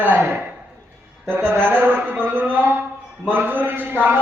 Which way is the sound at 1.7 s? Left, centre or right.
Right.